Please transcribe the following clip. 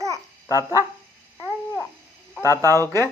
தாத்தா தாத்தாவுக்கு.